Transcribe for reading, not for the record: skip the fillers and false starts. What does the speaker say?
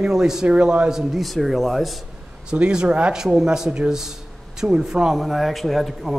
Manually serialize and deserialize. So these are actual messages to and from, and I actually had to